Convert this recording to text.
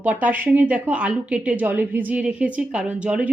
তার সঙ্গে দেখো আলু কেটে জলে ভিজিয়ে রেখেছি, কারণ জলে।